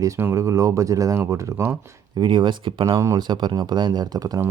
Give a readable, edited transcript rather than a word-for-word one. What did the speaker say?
வீடியோஸுமே உங்களுக்கு லோ பட்ஜெட்டில் தாங்க போட்டுருக்கோம். வீடியோவை ஸ்கிப் பண்ணாமல் முழுசாக பாருங்கள். அப்போ தான் இந்த இடத்த பற்றின.